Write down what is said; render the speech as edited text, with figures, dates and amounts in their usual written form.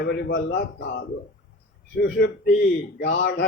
ఎవరి వల్ల కాదు. సుషుప్తి గాఢ.